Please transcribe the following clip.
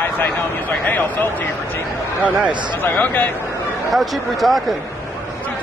I know, he was like, hey, I'll sell it to you for cheap. Oh, nice. I was like, okay. How cheap are we talking?